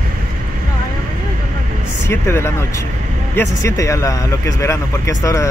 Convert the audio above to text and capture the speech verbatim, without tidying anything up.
Siete de la noche. Ya se siente ya la, lo que es verano, porque hasta ahora.